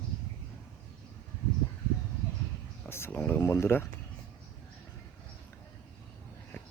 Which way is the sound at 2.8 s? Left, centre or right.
Left.